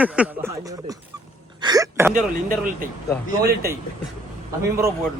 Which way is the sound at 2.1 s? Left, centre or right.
Right.